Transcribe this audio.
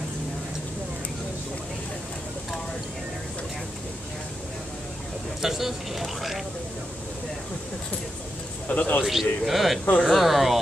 Touch those? I thought that was the Good girl.